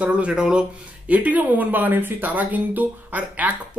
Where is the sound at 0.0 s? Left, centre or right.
Right.